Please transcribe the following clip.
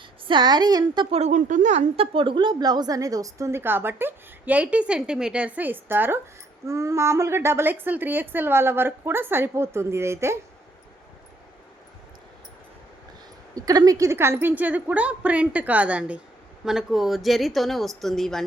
శారీ ఎంత పొడుగు ఉంటుందో అంత పొడుగులో బ్లౌజ్ అనేది వస్తుంది కాబట్టి 80 సెంటీమీటర్సే ఇస్తారు. మామూలుగా XXL 3XL వాళ్ళ వరకు కూడా సరిపోతుంది ఇదైతే. ఇక్కడ మీకు ఇది కనిపించేది కూడా ప్రింట్ కాదండి, మనకు జరీతోనే వస్తుంది ఇవన్నీ.